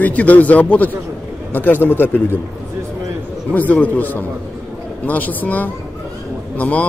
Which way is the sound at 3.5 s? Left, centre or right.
Left.